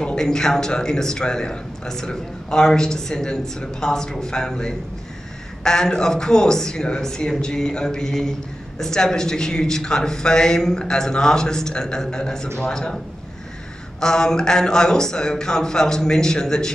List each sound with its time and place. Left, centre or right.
0.0 s a man's voice: centre
13.9 s a man's voice: centre